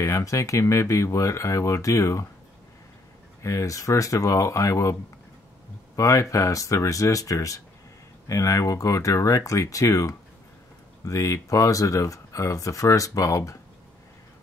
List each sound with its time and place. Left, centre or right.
0.0 s speech: left
3.4 s speech: left
5.9 s speech: left